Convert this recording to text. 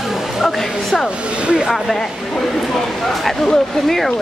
Okay, so we are back at the little premiere.